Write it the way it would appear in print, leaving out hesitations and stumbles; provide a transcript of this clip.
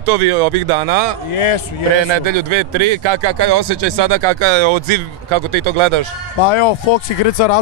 Hitovi ovih dana. Jesu. Pre nedelju, dve, tri, kakav je osjećaj sada, kakav je odziv, kako ti to gledaš? Pa evo, Foxy Grca.